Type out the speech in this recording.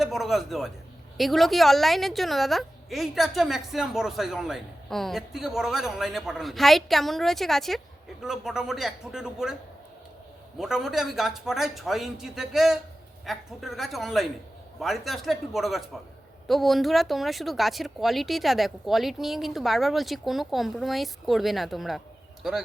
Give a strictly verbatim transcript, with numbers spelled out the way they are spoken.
বড় গাছ দেওয়া যায়। এগুলো কি অনলাইনের জন্য দাদা? এইটা হচ্ছে ম্যাক্সিমাম বড় সাইজ অনলাইনে। ও। এর থেকে বড় গাছ অনলাইনে পাঠানো যায়। হাইট কেমন রয়েছে গাছের? এগুলো মোটামুটি এক ফুটের উপরে। মোটামুটি আমি গাছ পাঠাই ছয় ইঞ্চি থেকে এক ফুটের গাছ অনলাইনে, বাড়িতে আসলে একটু বড় গাছ পাবে। তো বন্ধুরা, তোমরা শুধু গাছের কোয়ালিটিটা দেখো। কোয়ালিটি নিয়ে কিন্তু বারবার বলছি, কোনো কম্প্রোমাইজ করবে না তোমরা। তোরা।